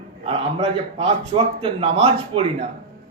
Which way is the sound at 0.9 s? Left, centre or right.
Right.